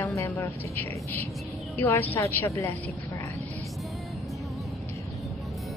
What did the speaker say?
Member of the church. You are such a blessing for us.